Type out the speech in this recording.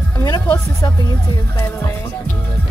I'm gonna post this up on YouTube, by the way.